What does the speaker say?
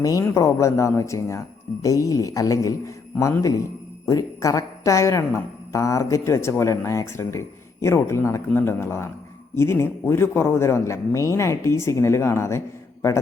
Main problem എന്താണെന്ന് വെച്ച് കഴിഞ്ഞാൽ ഡെയിലി അല്ലെങ്കിൽ മന്ത്ലി ഒരു കറക്റ്റായ ഒരെണ്ണം ടാർഗറ്റ് വെച്ച പോലെ എണ്ണം ആക്സിഡൻറ്റ് ഈ റോട്ടിൽ നടക്കുന്നുണ്ട് എന്നുള്ളതാണ്. ഇതിന് ഒരു കുറവ് തരം വന്നില്ല. മെയിനായിട്ട് ഈ സിഗ്നൽ കാണാതെ.